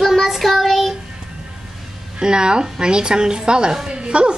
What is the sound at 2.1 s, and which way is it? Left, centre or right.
Speech, right.